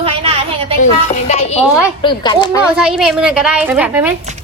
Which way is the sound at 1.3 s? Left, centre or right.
Centre.